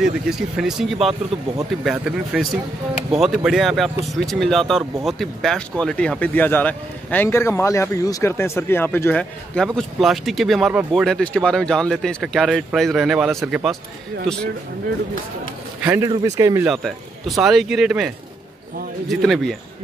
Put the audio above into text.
ये देखिए इसकी फिनिशिंग की बात करूँ तो बहुत ही बेहतरीन फिनिशिंग, बहुत ही बढ़िया यहाँ पे आपको स्विच मिल जाता है और बहुत ही बेस्ट क्वालिटी यहाँ पे दिया जा रहा है। एंकर का माल यहाँ पे यूज़ करते हैं सर के यहाँ पे जो है। तो यहाँ पे कुछ प्लास्टिक के भी हमारे पास बोर्ड है, तो इसके बारे में जान लेते हैं इसका क्या रेट प्राइस रहने वाला है सर के पास। तो 100 रुपीज़ का ही मिल जाता है। तो सारे एक ही रेट में है जितने भी हैं।